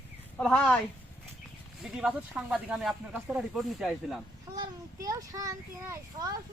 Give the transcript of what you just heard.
ও ভাই, বিডি মাসুদ সাংবাদিক, আমি আপনার কাছ থেকে রিপোর্ট নিতে আইছিলাম। শালার মুখেও শান্তি নাই সব।